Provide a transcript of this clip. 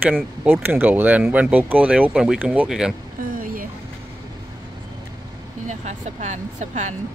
Boat can go. Then when boat go, they open. We can walk again. เออเย่นี่นะคะสะพาน